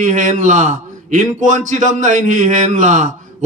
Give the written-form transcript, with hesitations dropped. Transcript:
Hen la, innkuan chidamna in hi hen la.